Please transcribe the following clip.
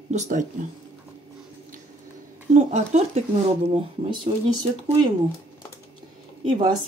Достатньо. Ну, а тортик ми робимо. Ми сьогодні святкуємо. І вас.